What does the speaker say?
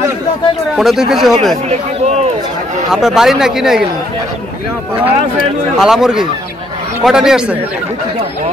1.75 KG হবে। আপনার বাড়ির না কিনে গেলি? পালা মুরগি কটা নিয়ে আসছেন?